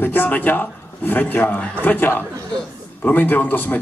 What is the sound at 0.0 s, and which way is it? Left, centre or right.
A man's voice, left.